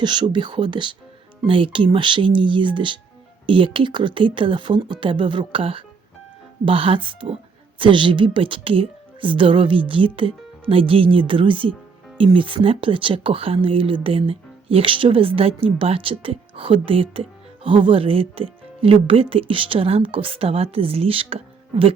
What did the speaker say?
Ти шубі ходиш, на якій машині їздиш і який крутий телефон у тебе в руках. Багатство – це живі батьки, здорові діти, надійні друзі і міцне плече коханої людини. Якщо ви здатні бачити, ходити, говорити, любити і щоранку вставати з ліжка, ви